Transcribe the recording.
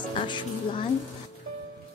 Ash Blonde.